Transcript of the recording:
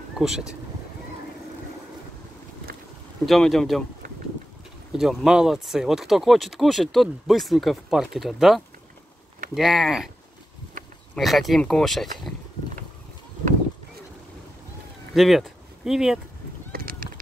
Кушать. Идем, идем, идем. Идем. Молодцы. Вот кто хочет кушать, тот быстренько в парк идет, да? Да. Мы хотим кушать. Привет. Привет.